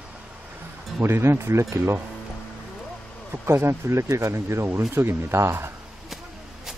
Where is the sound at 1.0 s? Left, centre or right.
Right.